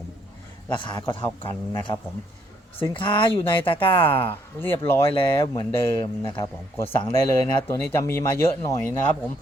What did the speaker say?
ราคาก็เท่ากันนะครับผม สินค้าอยู่ในตะกร้าเรียบร้อยแล้วเหมือนเดิมนะครับผมกดสั่งได้เลยนะตัวนี้จะมีมาเยอะหน่อยนะครับผม